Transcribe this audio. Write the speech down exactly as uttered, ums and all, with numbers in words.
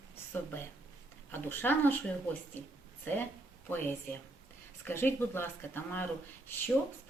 Себе. А душа нашої гості — це поезія. Скажіть, будь ласка, Тамару, що